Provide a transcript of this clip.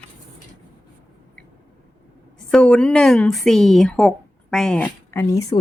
01468 อันนี้